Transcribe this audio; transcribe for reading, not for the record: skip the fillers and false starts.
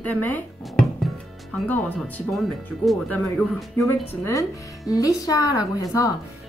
때문에 반가워서 집어온 맥주고, 그다음에 요 맥주는 리샤라고 해서.